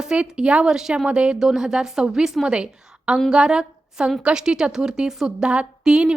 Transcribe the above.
तसेच या वर्षामध्ये 2026मध्ये अंगारक संकष्टी चतुर्थी सुद्धा 3.